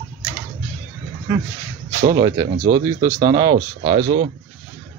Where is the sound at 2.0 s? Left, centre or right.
Centre.